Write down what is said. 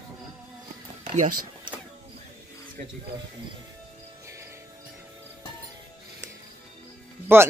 Yes. Sketchy question. But